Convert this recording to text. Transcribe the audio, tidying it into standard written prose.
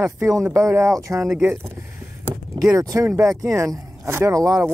Of feeling the boat out, trying to get her tuned back in. I've done a lot of